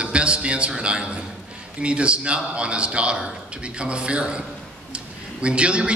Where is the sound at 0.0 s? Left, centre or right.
Right.